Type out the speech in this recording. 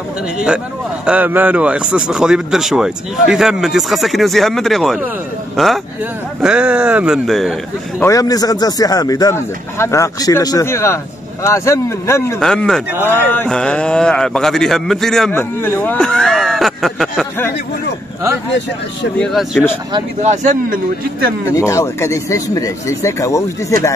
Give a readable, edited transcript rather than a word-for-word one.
Aman, wah, ixeṣṣ-as rexxu ad ibeddel cwayt. I tamment, isxaṣ akken yusi hamment niɣ walu? Ha? Amenni. Awa ya mni ziɣ nta Si Ḥamid, amenni. Aqci. Ɣas ammen, ammen. Ammen. Ma ɣa tini hammen, tini ammen. Ammen, wah. Ḥamid ɣas ammen, wa ǧi tamment. Qa dayes tacemract, dayes takahwa, dayes.